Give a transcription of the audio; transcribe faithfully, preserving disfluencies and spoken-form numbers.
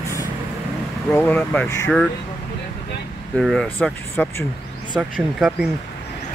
Rolling up my shirt. They're uh, suction, suction, suction cupping.